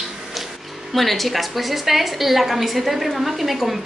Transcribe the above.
Bueno, chicas, pues esta es la camiseta de premama que me compré.